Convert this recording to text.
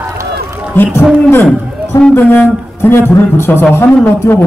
이 풍등은 등에 불을 붙여서 하늘로 띄워보내는.